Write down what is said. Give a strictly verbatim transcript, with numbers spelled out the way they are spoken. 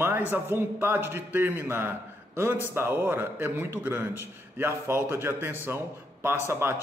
Mas a vontade de terminar antes da hora é muito grande e a falta de atenção passa batido.